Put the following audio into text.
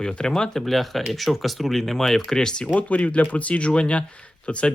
Тримати, бляха. Якщо в каструлі немає в кришці отворів для проціджування, то це.